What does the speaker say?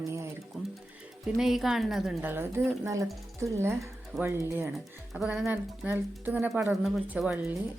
ആയിരിക്കും. പിന്നെ ഈ കാണുന്നതുണ്ടല്ലോ, ഇത് നിലത്തുള്ള വള്ളിയാണ്. അപ്പോൾ അങ്ങനെ നിലത്തിങ്ങനെ പടർന്ന് പിടിച്ച വള്ളി.